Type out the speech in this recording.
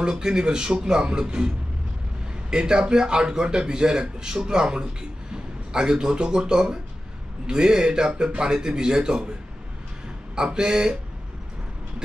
আমলকি নেবেন, শুকনো আমলকি। এটা আপনি 8 ঘন্টা ভিজায় রাখবেন। শুকনো আমলকি আগে ধৌত করতে হবে, ধুয়ে এটা আপনি পানিতে ভিজাইতে হবে। আপনি।